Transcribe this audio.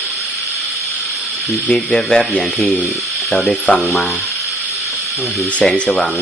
วิบแวบๆอย่างที่เราได้ฟังมา เห็นแสงสว่าง